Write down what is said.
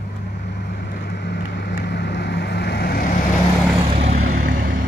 (no speech)